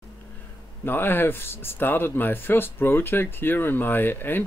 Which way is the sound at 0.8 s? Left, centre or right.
Left.